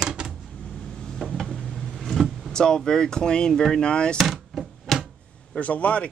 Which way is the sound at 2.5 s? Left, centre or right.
Centre.